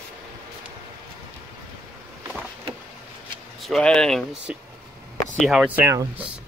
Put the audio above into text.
Let's go ahead and see how it sounds.